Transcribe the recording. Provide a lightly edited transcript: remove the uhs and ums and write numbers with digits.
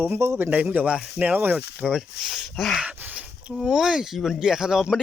ผมบ่เป็นได มึงจะว่าแน่นอนว่า โอ้ย ชีวิตมันแย่ครับ มัน